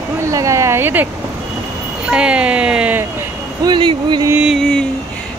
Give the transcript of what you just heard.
फूल लगाया है, ये देख, है फूली फूली।